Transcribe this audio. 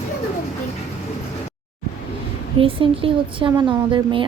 Recently হচ্ছে আমার ননদের মেয়ের।